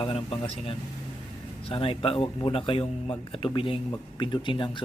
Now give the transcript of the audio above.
Ng Pangasinan. Sana huwag muna kayong mag-atubiling magpindutin ng